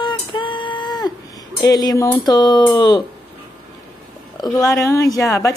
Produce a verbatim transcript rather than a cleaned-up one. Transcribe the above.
Ele montou o laranja. Bate.